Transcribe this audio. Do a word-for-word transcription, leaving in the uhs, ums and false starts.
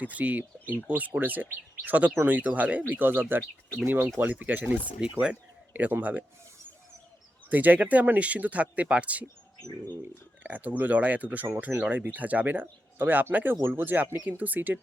Three impose করেছে স্বতঃপ্রণোদিতভাবে, because of that minimum qualification is required, এরকমভাবে। তো এই জায়গাতে আমরা নিশ্চিন্ত থাকতে পারছি। উম, এতগুলো লড়াই, এতগুলো সংগঠনের লড়াই বৃথা যাবে না। তবে আপনাকেও বলবো যে আপনি কিন্তু সিটেট।